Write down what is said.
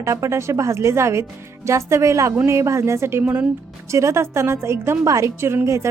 पटापट असे भाजले जावेत, जास्त वेळ लागू नये भाजण्यासाठी, म्हणून चिरत असतानाच एकदम बारीक चिरून घ्यायचा.